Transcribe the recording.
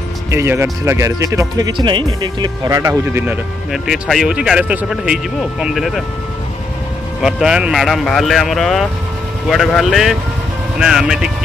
ଏଇ ଜାଗାରେ ଥିଲା ଗ୍ୟାରେଜ। ଏଠି ରଖିଲେ କିଛି ନାହିଁ, ଏଠି ଆକ୍ଚୁଆଲି ଖରାଟା ହେଉଛି ଦିନରେ, ଟିକେ ଛାଇ ହେଉଛି। ଗ୍ୟାରେଜ ତ ସେପଟେ ହେଇଯିବ କମ୍ ଦିନରେ। ବର୍ତ୍ତମାନ ମ୍ୟାଡ଼ାମ୍ ବାହାରିଲେ ଆମର। କୁଆଡ଼େ ବାହାରିଲେ ନା ଆମେ ଟିକେ।